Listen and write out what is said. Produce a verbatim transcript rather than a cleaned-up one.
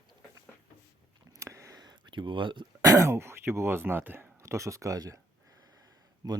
Хотів би вас, хотів би вас знати, хто що скаже. Бо